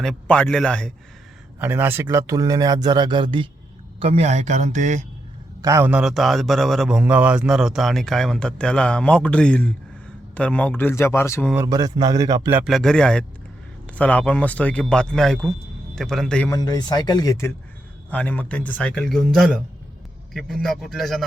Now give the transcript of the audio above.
पाडलेलं आहे. आणि नाशिकला तुलनेने आज जरा गर्दी कमी आहे, कारण ते काय होणार होतं आज, बरं बरं भोंगा वाजणार होता आणि काय म्हणतात त्याला, मॉक ड्रिल. तर मॉक ड्रिलच्या पार्श्वभूमीवर बरेच नागरिक आपल्या आपल्या घरी आहेत. तर चला, आपण मस्त की बातम्या ऐकू. तेपर्यंत ही मंडळी सायकल घेतील आणि मग त्यांचं सायकल घेऊन झालं की पुन्हा कुठल्याशा.